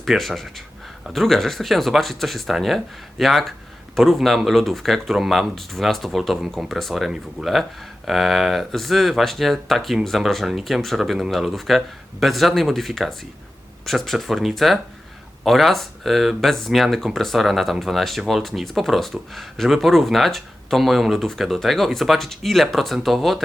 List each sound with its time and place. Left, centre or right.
0.0 s speech: centre